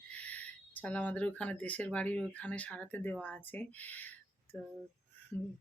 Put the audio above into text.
চলো, আমাদের ওখানে দেশের বাড়ির ওইখানে সারাতে দেওয়া আছে। তো।